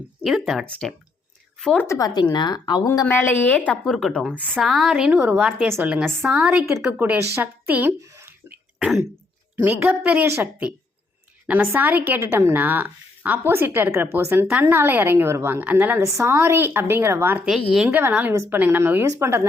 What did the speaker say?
இது third step. Fourth பார்த்தீங்கன்னா, அவங்க மேலேயே தப்பு இருக்கட்டும், சாரின்னு ஒரு வார்த்தையை சொல்லுங்கள். சாரிக்கு இருக்கக்கூடிய சக்தி மிகப்பெரிய சக்தி. நம்ம சாரி கேட்டுட்டோம்னா ஆப்போசிட்டில் இருக்கிற பர்சன் தன்னால் இறங்கி வருவாங்க. அதனால அந்த சாரி அப்படிங்கிற வார்த்தையை எங்கே வேணாலும் யூஸ் பண்ணுங்க. நம்ம யூஸ் பண்ணுறதுனால.